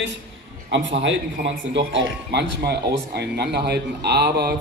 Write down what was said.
Am Verhalten kann man es dann doch auch manchmal auseinanderhalten, aber.